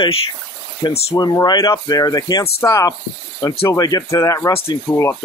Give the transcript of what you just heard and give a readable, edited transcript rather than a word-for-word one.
Fish can swim right up there. They can't stop until they get to that resting pool up